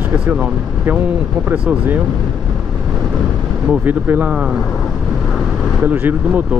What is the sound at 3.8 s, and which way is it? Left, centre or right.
Speech, right.